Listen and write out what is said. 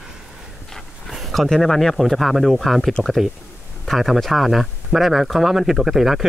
คอนเทนต์ในวันนี้ผมจะพามาดูความผิดปกติ ทางธรรมชาตินะไม่ได้หมายความว่ามันผิดปกตินะ